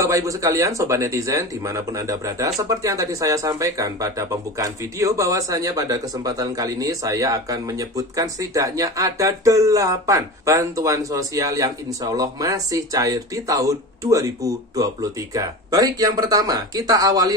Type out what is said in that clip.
Bapak Ibu sekalian, Sobat Netizen, dimanapun Anda berada, seperti yang tadi saya sampaikan pada pembukaan video, bahwasanya pada kesempatan kali ini saya akan menyebutkan setidaknya ada 8 bantuan sosial yang insya Allah masih cair di tahun 2023. Baik, yang pertama, kita awali